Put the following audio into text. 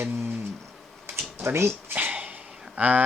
นตัวนี้